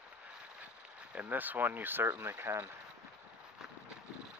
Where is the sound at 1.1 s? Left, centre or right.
Right.